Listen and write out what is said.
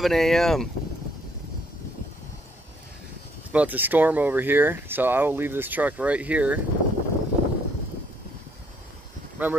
A.M. It's about to storm over here, so I will leave this truck right here. Remember